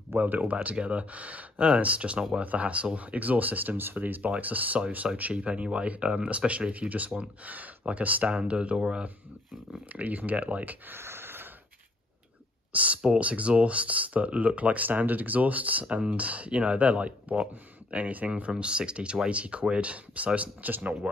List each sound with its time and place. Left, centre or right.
0.2 s speech: right
5.3 s speech: right
8.3 s speech: right
9.9 s speech: right
10.9 s a sound: right
12.7 s speech: right